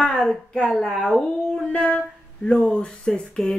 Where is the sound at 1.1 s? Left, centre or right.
Centre.